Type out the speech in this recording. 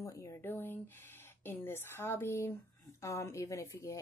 What you're doing in this hobby, even if you get